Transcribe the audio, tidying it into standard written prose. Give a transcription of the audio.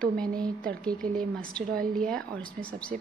तो मैंने तड़के के लिए मस्टर्ड ऑयल लिया है और इसमें सबसे